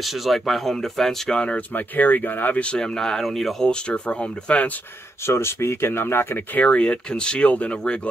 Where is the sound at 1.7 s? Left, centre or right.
Left.